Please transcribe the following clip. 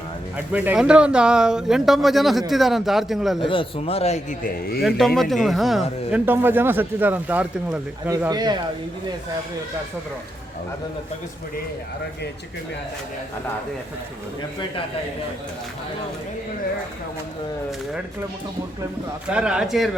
Admit. ಅಂದ್ರೆ ಒಂದು 8-9 ಜನ ಸತ್ತಿದಾರಂತೆ 6 ತಿಂಗಳಲ್ಲಿ. ಅದು ಸುಮಾರು ಆಗಿದೆ ಈ 8-9 ತಿಂಗಳು, ಹಾಂ, 8-9 ಜನ ಸತ್ತಿದಾರಂತೆ 6 ತಿಂಗಳಲ್ಲಿ, ಕಳೆದ 6 ಅದಕ್ಕೆ ಇಂಜಿನಿಯರ್ ಸಾಹೇಬ್ರು ಕರ್ಸಿದ್ರು, ಅದನ್ನು ತೆಗಿಸ್ಬಿಡಿ, ಆರೋಗ್ಯ ಹೆಚ್ಚು ಕಮ್ಮಿ ಆಗ್ತಾ ಇದೆ. ಅಲ್ಲ, ಅದು ಎಫೆಕ್ಟ್. ಎಫೆಕ್ಟ್ ಆಗ್ತಾ ಇದೆ. ಒಂದು 2 kilometre, 3 kilometre. Sir, ಆಚೆ ಇರ್ಬೇಕು.